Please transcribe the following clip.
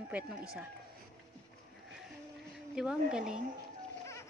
Puwet ng isa. Di ba ang galing?